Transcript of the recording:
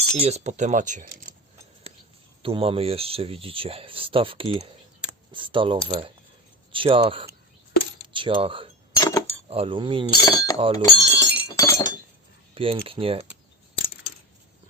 I jest po temacie. Tu mamy jeszcze, widzicie, wstawki stalowe. Ciach, ciach, aluminium, alum. Pięknie.